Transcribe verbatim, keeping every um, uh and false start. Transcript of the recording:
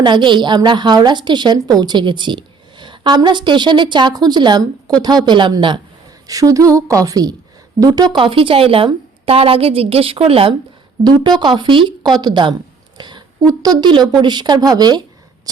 আগেই আমরা হাওড়া স্টেশন পৌঁছে গেছি। আমরা স্টেশনে চা খুঁজলাম, কোথাও পেলাম না, শুধু কফি। দুটো কফি চাইলাম। তার আগে জিজ্ঞেস করলাম, দুটো কফি কত দাম? উত্তর দিল পরিষ্কারভাবে।